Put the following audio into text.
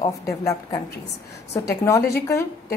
of developed countries. So technological